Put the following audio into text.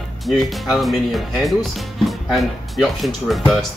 New aluminium handles and the option to reverse.